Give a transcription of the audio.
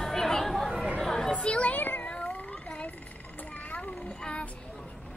See you later. Guys, now we are.